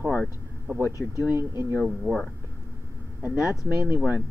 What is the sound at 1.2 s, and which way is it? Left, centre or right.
Speech, right.